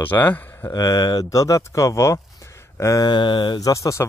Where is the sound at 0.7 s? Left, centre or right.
Left.